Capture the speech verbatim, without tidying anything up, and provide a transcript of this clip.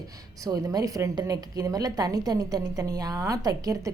So இந்த மாதிரி front நெக்குக்கு இந்த மாதிரிலாம் தனி தனி தனித்தனியாக தைக்கிறதுக்கு.